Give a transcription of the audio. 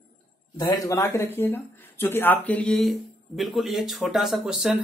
धैर्य बना के रखिएगा, क्योंकि आपके लिए बिल्कुल ये छोटा सा क्वेश्चन।